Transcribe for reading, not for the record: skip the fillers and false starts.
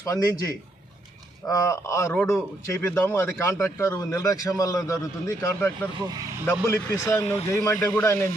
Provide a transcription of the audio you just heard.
స్పందించి ఆ రోడ్డు చేపిద్దాము. అది కాంట్రాక్టర్ నిర్లక్ష్యం వల్ల జరుగుతుంది. కాంట్రాక్టర్కు డబ్బులు ఇప్పిస్తాను, నువ్వు చేయమంటే కూడా నేను.